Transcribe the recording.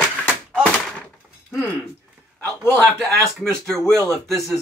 Oh, We'll have to ask Mr. Will if this is